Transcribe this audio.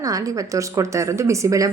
ನಾನು ಇವತ್ತು ತೋರಿಸ್ಕೊಡ್ತಾ ಇರೋದು ಬಿಸಿಬೇಳೆ.